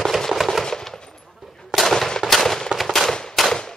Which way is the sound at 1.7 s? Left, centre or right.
Centre.